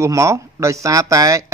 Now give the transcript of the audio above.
មកដោយសារតែ